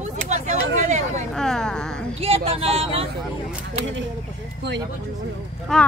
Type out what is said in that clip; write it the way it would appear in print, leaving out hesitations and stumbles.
Igual que vos querés, pues. Ah. Quieta nada más. Ah.